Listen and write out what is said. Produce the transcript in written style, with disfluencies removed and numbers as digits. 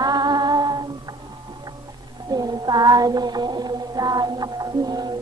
Sripade.